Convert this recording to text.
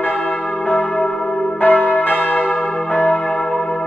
(no speech)